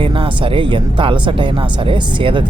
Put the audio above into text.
అయినా సరే, ఎంత అలసటైనా సరే సేద.